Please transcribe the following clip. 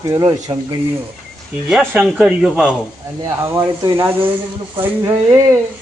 પેલો શંકરીયો. યા શંકરિયો પાહો. એટલે હવારે તો એના જોડે તો પેલું કર્યું છે એ.